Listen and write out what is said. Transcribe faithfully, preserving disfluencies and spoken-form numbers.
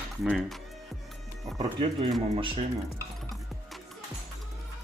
Ми опрокидуємо машину.